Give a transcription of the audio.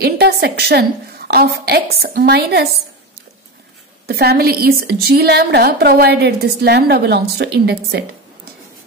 Intersection of X minus the family is G lambda, provided this lambda belongs to index set.